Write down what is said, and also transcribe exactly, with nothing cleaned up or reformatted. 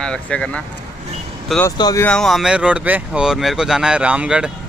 रक्षा करना। तो दोस्तों अभी मैं हूँ आमेर रोड पे और मेरे को जाना है रामगढ़।